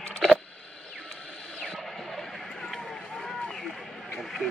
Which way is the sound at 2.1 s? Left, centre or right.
Centre.